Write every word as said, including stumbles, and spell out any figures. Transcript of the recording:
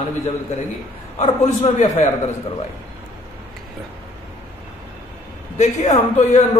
भी जब्त करेगी और पुलिस में भी F I R दर्ज करवाएगी। देखिए, हम तो ये।